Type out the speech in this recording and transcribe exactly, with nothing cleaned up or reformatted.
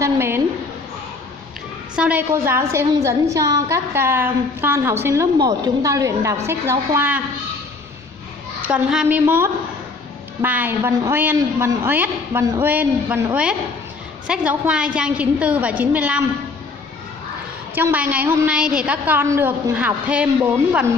Thân mến, sau đây cô giáo sẽ hướng dẫn cho các con học sinh lớp một chúng ta luyện đọc sách giáo khoa tuần hai mươi mốt, bài vần oen, vần oét, vần uên, vần uết, sách giáo khoa trang chín mươi tư và chín mươi lăm. Trong bài ngày hôm nay thì các con được học thêm bốn vần.